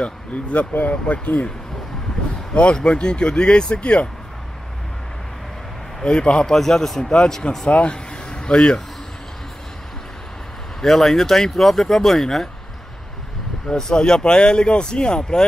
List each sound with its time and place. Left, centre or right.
0.0 s speech: left
2.5 s speech: left
6.0 s speech: left
6.4 s speech: centre
7.7 s speech: left
10.8 s speech: centre
13.9 s speech: centre